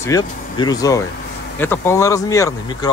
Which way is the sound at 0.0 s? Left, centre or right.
Centre.